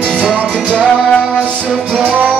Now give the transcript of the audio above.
From the dust of glory.